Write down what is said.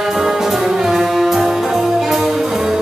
(no speech)